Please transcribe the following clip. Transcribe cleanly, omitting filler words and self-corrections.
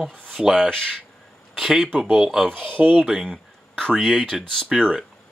Flesh capable of holding created spirit.